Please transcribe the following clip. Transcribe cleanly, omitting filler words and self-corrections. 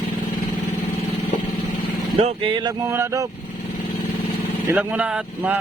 Dok, iilag mo muna, Dok. Ilag mo na at.